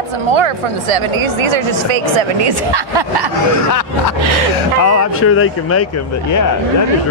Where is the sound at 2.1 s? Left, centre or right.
Right.